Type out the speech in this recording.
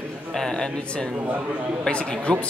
And it's in basically groups.